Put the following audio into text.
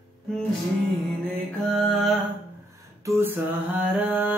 जीने का तू सहारा।